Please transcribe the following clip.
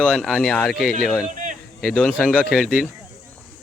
आणि RK 11 हे दोन संघ खेळतील.